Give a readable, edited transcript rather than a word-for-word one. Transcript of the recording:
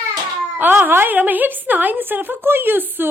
Aa hayır ama hepsini aynı tarafa koyuyorsun.